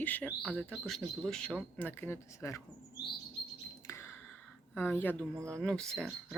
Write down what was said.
Але також не було що накинути зверху. Я думала, ну все.